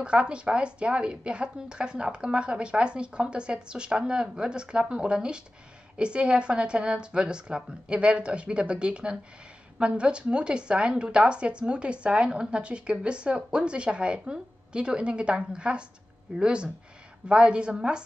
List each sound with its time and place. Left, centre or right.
0.0 s a woman's voice: right